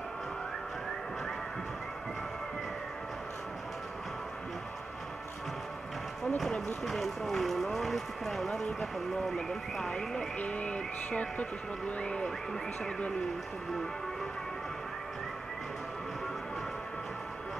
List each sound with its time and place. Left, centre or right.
6.2 s speech: centre
10.4 s music: left